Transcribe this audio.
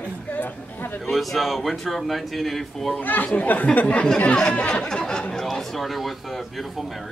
It was winter of 1984 when I was born. It all started with beautiful Mary.